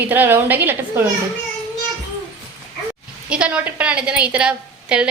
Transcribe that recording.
ಈ ಥರ ರೌಂಡಾಗಿ ಲಟ್ಟಿಸ್ಕೊಳ್ಳೋಣ. ಈಗ ನೋಡ್ರಿಪ್ಪ, ನಾನು ಇದನ್ನು ಈ ಥರ ತೆಳ್ಳಗೆ.